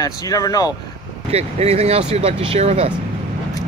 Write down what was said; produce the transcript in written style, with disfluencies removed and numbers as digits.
You never know. Okay, anything else you'd like to share with us?